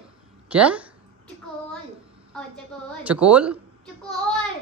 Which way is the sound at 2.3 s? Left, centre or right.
Centre.